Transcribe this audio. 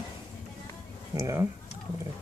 Ya.